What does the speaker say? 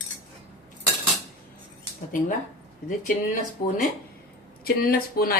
பார்த்தீங்களா, இது சின்ன ஸ்பூனாக.